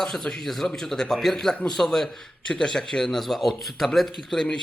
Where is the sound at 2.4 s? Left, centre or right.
Left; by 4.4 s centre.